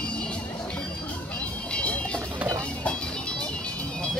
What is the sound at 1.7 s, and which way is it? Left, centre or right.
Music, centre.